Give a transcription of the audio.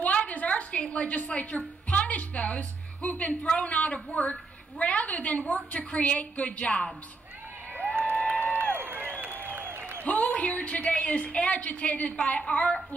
Why does our state legislature punish those who've been thrown out of work rather than work to create good jobs? Who here today is agitated by our